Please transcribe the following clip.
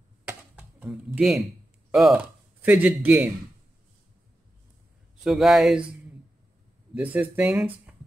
Game. A fidget game. So guys, this is things.